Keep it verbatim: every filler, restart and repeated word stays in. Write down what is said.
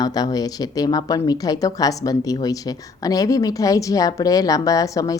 બનાવતા હોઈએ છીએ, તેમાં પણ મીઠાઈ તો ખાસ બનતી હોય છે અને એવી મીઠાઈ જે આપણે લાંબા સમય.